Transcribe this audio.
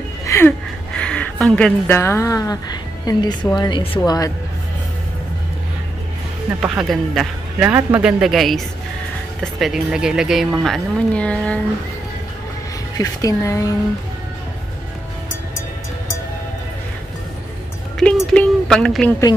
Ang ganda. And this one is what? Napakaganda. Lahat maganda, guys. Tapos pwede yung lagay-lagay yung mga ano mo niyan. 59. Kling, kling. Pag nag-kling, kling.